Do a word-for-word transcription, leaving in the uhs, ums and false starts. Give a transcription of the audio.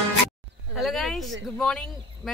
Hello guys, good morning.